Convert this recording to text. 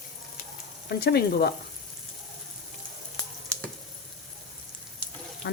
కొంచెం ఇంగువ.